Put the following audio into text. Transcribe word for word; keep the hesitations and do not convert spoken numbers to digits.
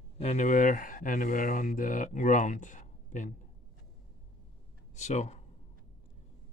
Anywhere, anywhere on the ground pin. So.